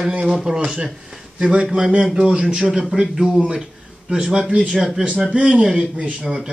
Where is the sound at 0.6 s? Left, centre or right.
Right.